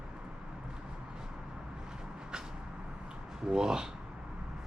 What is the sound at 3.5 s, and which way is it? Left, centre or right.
Speech, centre.